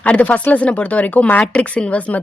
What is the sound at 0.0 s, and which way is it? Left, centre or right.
Speech, left.